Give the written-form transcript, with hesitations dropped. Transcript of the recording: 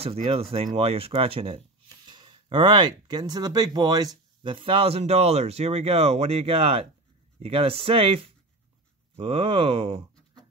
Of the other thing while you're scratching it. All right, getting to the big boys. The $1,000. Here we go. What do you got? You got a safe. Oh.